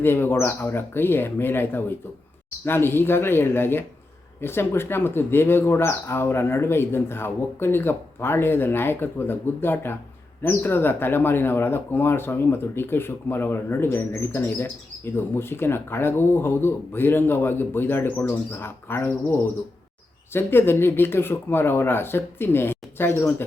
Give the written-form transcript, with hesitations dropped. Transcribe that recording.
ದೇವೇಗೌಡ ಅವರ ಕೈಯೇ ಮೇಲಾಯ್ತಾ ಹೋಯಿತು. ನಾನು ಈಗಾಗಲೇ ಹೇಳಿದಾಗೆ ಎಸ್.ಎಂ. ಕೃಷ್ಣ ಮತ್ತು ದೇವೇಗೌಡ ಅವರ ನಡುವೆ ಇದ್ದಂತಹ ಒಕ್ಕಲಿಗ ಪಾಳ್ಯದ ನಾಯಕತ್ವದ ಗುದ್ದಾಟ ನಂತರದ ತಲೆಮಾರಿನವರಾದ ಕುಮಾರಸ್ವಾಮಿ ಮತ್ತು ಡಿ.ಕೆ. ಶಿವಕುಮಾರ್ ಅವರ ನಡುವೆ ನಡೀತಾನೆ ಇದೆ. ಇದು ಮುಸುಕಿನ ಕಾಳಗವೂ ಹೌದು, ಬಹಿರಂಗವಾಗಿ ಬೈದಾಡಿಕೊಳ್ಳುವಂತಹ ಕಾಳಗವೂ ಹೌದು. ಸದ್ಯದಲ್ಲಿ ಡಿ.ಕೆ. ಶಿವಕುಮಾರ್ ಅವರ ಶಕ್ತಿನೇ ಹೆಚ್ಚಾಗಿರುವಂತೆ.